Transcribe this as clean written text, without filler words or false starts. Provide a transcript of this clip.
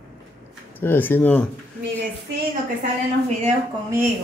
Ese vecino. Mi vecino que sale en los videos conmigo.